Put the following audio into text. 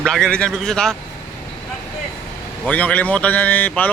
Vlogger din yan, Bikusit ha. Huwag niyo kalimutan yan i-follow.